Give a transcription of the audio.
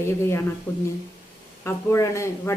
കരയുകയാണ് ആ കുഞ്ഞ്. അപ്പോഴാണ്.